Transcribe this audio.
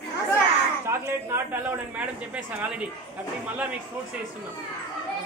Chocolate not allowed అని madam చెప్పేశారు already. కాబట్టి మళ్ళీ మీకు ఫ్రూట్స్ ఇస్తున్నాం.